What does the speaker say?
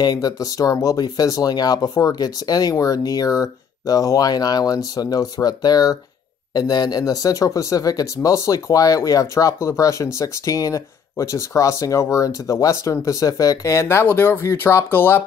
That the storm will be fizzling out before it gets anywhere near the Hawaiian Islands, so no threat there. And then in the Central Pacific, it's mostly quiet. We have Tropical Depression 16, which is crossing over into the Western Pacific. And that will do it for your tropical update.